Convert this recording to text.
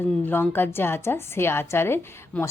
লঙ্কার যে আচার, সেই আচারের।